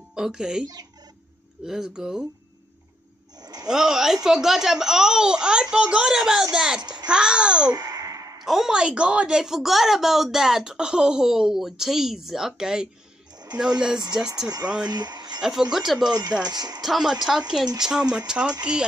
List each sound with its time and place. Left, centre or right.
0.1 s speech: centre
3.3 s a sound: right
3.6 s speech: centre
6.8 s child singing: right
7.1 s speech: centre
7.7 s sigh: right
8.5 s a woman's voice: centre
14.9 s speech: right
15.4 s a woman's voice: centre
16.1 s speech: right
16.8 s speech: centre